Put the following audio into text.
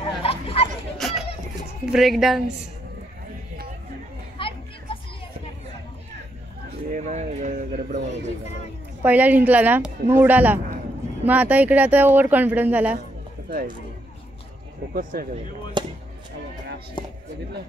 Break dance. ते ना गडबड माणूस आहे. पहिला जिंकला ना, मग उडाला, मग आता इकडे आता ओव्हर कॉन्फिडन्स झाला. कसं आहे, फोकस नाही करत.